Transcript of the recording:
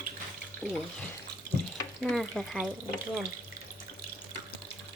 นี่ หน้าคล้ายๆเพื่อน